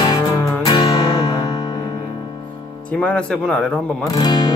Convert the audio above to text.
D-7 아래로 한 번만.